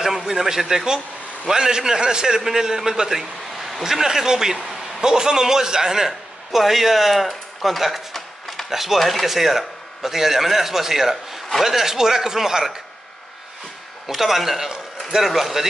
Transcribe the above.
من بوينه ماشية الدايكو، وعندنا جبنا إحنا سالب من ال batterie، وجبنا خيط bobine. هو فما موزع هنا وهي contact، نحسبوها هذيك سيارة، batterie هذه عملناها نحسبوها سيارة، وهذا نحسبوه راكب في المحرك. وطبعا قرب الواحد غادي.